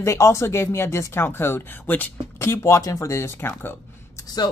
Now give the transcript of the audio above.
They also gave me a discount code, which keep watching for the discount code. So